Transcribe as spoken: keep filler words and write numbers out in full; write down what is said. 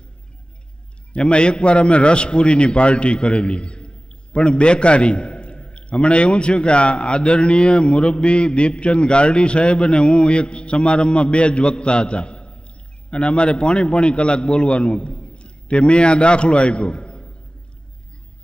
એમાં એકવાર અમે રસપુરીની પાર્ટી કરેલી, પણ બેકારી. હમણાં એવું છે કે આ આદરણીય મુરબ્બી દીપચંદ ગાર્ડી સાહેબ અને હું એક સમારંભમાં બે જ વક્તા હતા અને અમારે પોણી પોણી કલાક બોલવાનું હતું. તે મેં આ દાખલો આપ્યો.